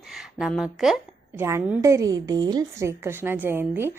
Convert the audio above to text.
നമുക്ക് രണ്ട് രീതിയിൽ ശ്രീകൃഷ്ണ ജയന്തി.